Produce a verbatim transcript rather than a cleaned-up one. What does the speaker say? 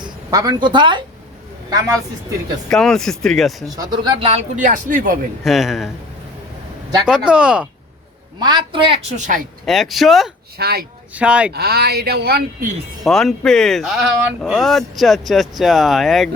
পাবেন কোথায়? কামাল চিশতির কাছে। কামাল চিশতির কাছে। সদরঘাট লালকুঠি আসলেই পাবেন। হ্যাঁ হ্যাঁ। কত? মাত্র একশো ষাট। একশো ষাট। ষাট। হ্যাঁ, এটা one piece. One piece. হ্যাঁ, ওয়ান পিস। আচ্ছা আচ্ছা আচ্ছা এক।